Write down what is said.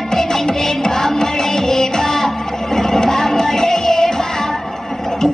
நின்றேன். வா மழையே வா, வா மழையே வா.